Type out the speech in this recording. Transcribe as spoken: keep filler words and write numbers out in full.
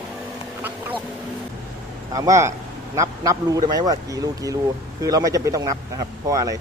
ถามว่านับนับรูได้ไหมว่ากี่รูกี่รูคือเราไม่จำเป็นต้องนับนะครับ เพราะว่าอะไร